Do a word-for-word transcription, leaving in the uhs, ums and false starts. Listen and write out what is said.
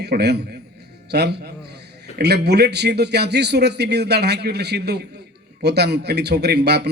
પડે એમ. ચાલ, એટલે બુલેટ સીધું ત્યાંથી સુરતથી બીજું દાડ હાંક્યું, એટલે સીધું પોતાનું પેલી છોકરીને બાપ.